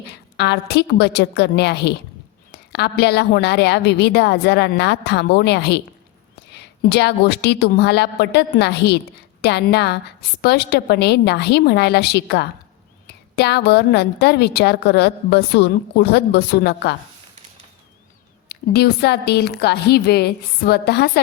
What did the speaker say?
आर्थिक बचत करणे आहे. आपल्याला होणाऱ्या विविध आजारांना थांबवणे आहे. ज्या गोष्टी तुम्हाला पटत नाहीत त्यांना स्पष्टपणे नाही म्हणायला शिका. त्यावर नंतर विचार करत बसून कुढत बसू नका. दिवसातील काही वेळ स्वतःसाठी.